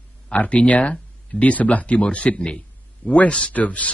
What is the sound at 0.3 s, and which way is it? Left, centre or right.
Speech, left.